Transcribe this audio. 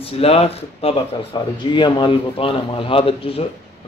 انسلاخ الطبقة الخارجية مال البطانة مال هذا الجزء.